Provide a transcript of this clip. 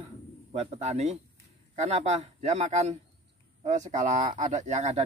Buat petani, karena apa? Dia makan segala ada yang ada.